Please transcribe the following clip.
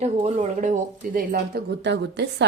Hole ಒಳಗಡೆ ಹೋಗ್ತಿದೆ ಇಲ್ಲ ಅಂತ ಗೊತ್ತಾಗುತ್ತೆ.